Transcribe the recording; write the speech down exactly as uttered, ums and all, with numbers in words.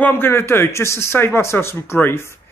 What I'm gonna do, just to save myself some grief,